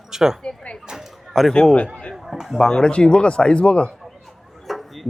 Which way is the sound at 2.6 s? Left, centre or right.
Centre.